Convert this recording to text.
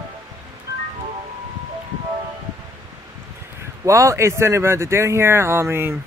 Well, it's something about to do here. I mean,